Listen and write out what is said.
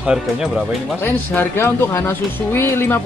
Harganya berapa ini, Mas? Range harga untuk Hanasusui